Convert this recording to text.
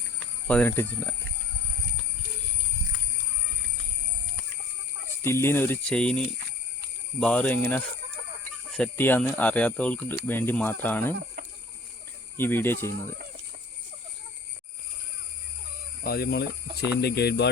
18 ഇഞ്ചിന്റെ. സ്റ്റില്ലിനൊരു ചെയിന് bar എങ്ങനെ set ചെയ്യാമെന്ന് അറിയാത്തവർക്ക് വേണ്ടി മാത്രമാണ് ഈ വീഡിയോ ചെയ്യുന്നത്. ആദ്യം നമ്മൾ ചെയിന്റെ ഗൈഡ് ബാർ.